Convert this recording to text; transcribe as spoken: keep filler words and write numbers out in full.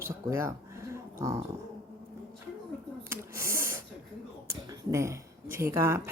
없었고요. 어, 네, 제가.